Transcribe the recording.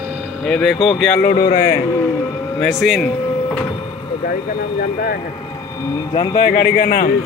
ये देखो क्या लोड हो रहा है, मशीन। तो गाड़ी का नाम जानता है? जानता है गाड़ी का नाम?